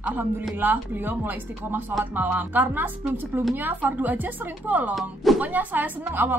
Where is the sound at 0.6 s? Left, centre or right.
Right.